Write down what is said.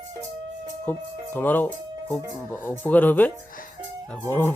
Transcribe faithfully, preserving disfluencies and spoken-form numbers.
খুব তোমারও খুব উপকার হবে আর মোরও।